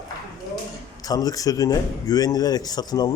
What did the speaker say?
Tanıdık sözüne güvenilerek satın alınan.